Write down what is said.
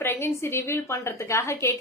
Pregnancy reveal பண்றதுக்காக cake.